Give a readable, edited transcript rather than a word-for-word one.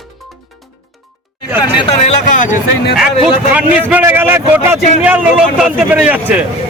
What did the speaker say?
নেতার এলাকা আছে, সেই নেতার এক ফুট কার্নিশ বেড়ে গেলে গোটা দুনিয়ার লোক জানতে পেরে যাচ্ছে।